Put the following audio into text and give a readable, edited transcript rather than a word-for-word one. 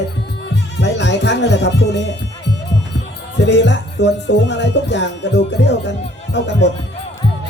หลาย ๆ ครั้งเลยแหละครับคู่นี้ สรีระส่วนสูงอะไรทุกอย่างกระดูกกระเดี่ยวกันเท่ากันหมด